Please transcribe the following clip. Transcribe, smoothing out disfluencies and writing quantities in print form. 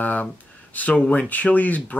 So when Chili's